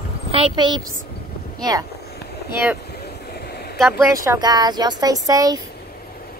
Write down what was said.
Hey, peeps. Yeah. Yep. God bless y'all guys. Y'all stay safe.